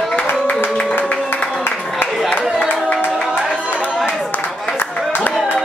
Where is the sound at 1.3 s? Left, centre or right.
Left.